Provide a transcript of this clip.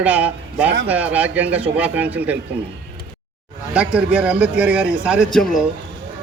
కూడా భారత రాజ్యాంగ శుభాకాంక్షలు తెలుపుతున్నాను. డాక్టర్ బిఆర్ అంబేద్కర్ గారి సారథ్యంలో.